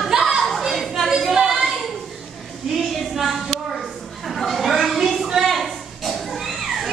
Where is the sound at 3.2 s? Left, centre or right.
Centre.